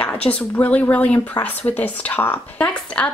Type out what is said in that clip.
Yeah, just really, really impressed with this top. Next up